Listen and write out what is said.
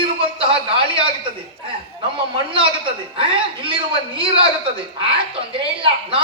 ಇರುವಂತಹ ಗಾಳಿ ಆಗುತ್ತದೆ, ನಮ್ಮ ಮಣ್ಣಾಗುತ್ತದೆ, ಇಲ್ಲಿರುವ ನೀರಾಗುತ್ತದೆ. ಆ ತೊಂದರೆ ಇಲ್ಲ.